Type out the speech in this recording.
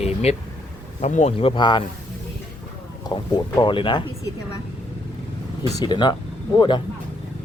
เม็ด มะม่วงหิมพานต์ ของโปรดพ่อเลยนะ พี่สิทธิ์ใช่ไหม ที่สิทธิ์เนาะโอ้เดี๋ยว